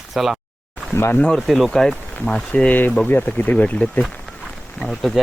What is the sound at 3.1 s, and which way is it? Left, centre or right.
Speech, left.